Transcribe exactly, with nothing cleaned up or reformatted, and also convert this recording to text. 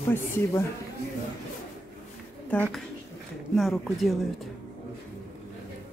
Спасибо. Так, на руку делают.